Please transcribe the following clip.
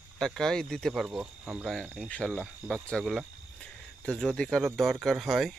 টাকায় দিতে পারবো আমরা ইনশাল্লাহ বাচ্চাগুলা। তো যদি কারো দরকার হয়।